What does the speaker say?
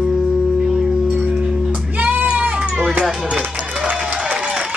We'll be back in a bit.